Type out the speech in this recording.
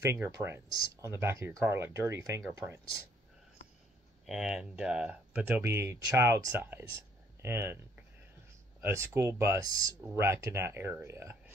Fingerprints on the back of your car, like dirty fingerprints. And but they'll be child size, and a school bus wrecked in that area.